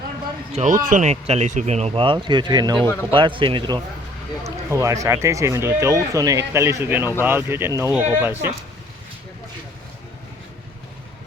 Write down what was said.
1441 રૂપિયાનો ભાવ થયો છે. નવો કપાસ છે મિત્રો, હવા સાથે છે મિત્રો. 1441 રૂપિયાનો ભાવ થયો છે. નવો કપાસ છે.